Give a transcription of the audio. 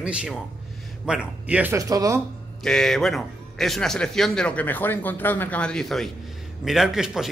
Buenísimo. Bueno, y esto es todo, que bueno, es una selección de lo que mejor he encontrado en Mercamadrid hoy. Mirad qué exposición.